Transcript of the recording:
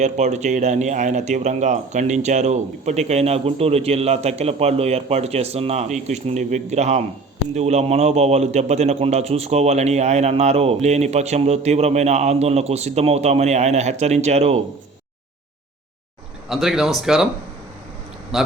ఏర్పాటు చేయడాన్ని ఆయన తీవ్రంగా ఖండించారు. ఇప్పటికైనా గుంటూరు జిల్లా తక్కెలపాడులో ఏర్పాటు చేస్తున్న శ్రీకృష్ణుని విగ్రహం హిందువుల మనోభావాలు దెబ్బతినకుండా చూసుకోవాలని ఆయన అన్నారు. లేని పక్షంలో తీవ్రమైన ఆందోళనకు సిద్ధమవుతామని ఆయన హెచ్చరించారు. అందరికీ నమస్కారం. నా